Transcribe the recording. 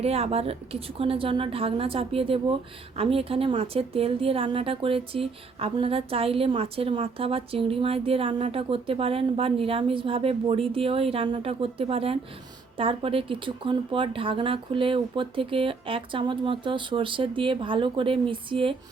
আবার কিছুক্ষণের জন্য ঢাকনা চাপিয়ে দেব। আমি এখানে মাছের তেল দিয়ে রান্নাটা করেছি। আপনারা চাইলে মাছের মাথা বা চিংড়ি মাছ দিয়ে রান্নাটা করতে পারেন বা নিরামিষভাবে বড়ি দিয়েও এই রান্নাটা করতে পারেন। তারপরে কিছুক্ষণ পর ঢাকনা খুলে উপর থেকে 1 চামচ মতো সর্ষে দিয়ে ভালো করে মিশিয়ে।